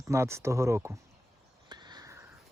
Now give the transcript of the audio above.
15-го року.